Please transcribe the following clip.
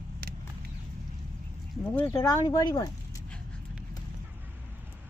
मुगरी चढ़ावनी पड़ी कोई।